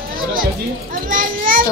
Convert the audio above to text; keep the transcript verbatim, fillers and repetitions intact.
तो।